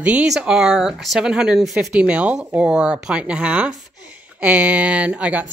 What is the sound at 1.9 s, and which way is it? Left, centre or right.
Speech, centre.